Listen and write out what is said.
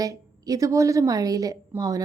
ഇതുപോലൊരു മഴയിൽ മൗനം.